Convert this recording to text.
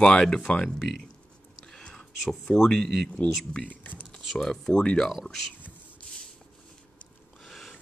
Divide to find B. So 40 equals B. So I have $40.